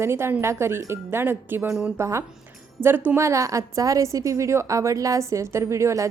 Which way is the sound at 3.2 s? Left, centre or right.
Right.